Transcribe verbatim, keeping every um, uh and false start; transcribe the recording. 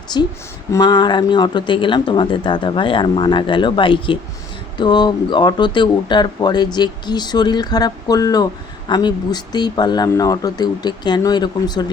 মা আর আমি অটোতে গেলাম, তোমাদের দাদাভাই আর মানা গেল বাইকে। তো অটোতে ওঠার পরে যে কী শরীর খারাপ করলো আমি বুঝতেই পারলাম না, অটোতে উঠে কেন এরকম শরীর।